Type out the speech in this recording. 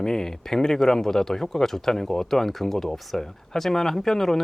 100mg보다 더 효과가 좋다는 거 어떠한 근거도 없어요. 하지만 한편으로는